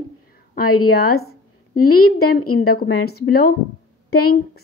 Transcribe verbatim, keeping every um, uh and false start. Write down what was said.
Ideas, leave them in the comments below. Thanks.